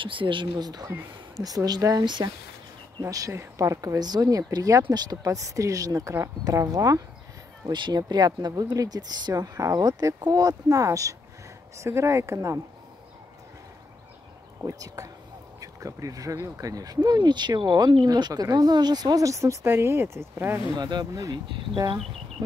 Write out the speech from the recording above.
Свежим воздухом. Наслаждаемся нашей парковой зоне. Приятно, что подстрижена трава. Очень опрятно выглядит все. А вот и кот наш. Сыграй-ка нам, котик. Чутка приржавел, конечно. Ну ничего, он немножко, но он уже с возрастом стареет, ведь правильно? Ну, надо обновить. Да.